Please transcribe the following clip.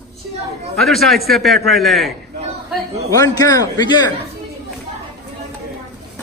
Other side, step back, right leg. One count, begin.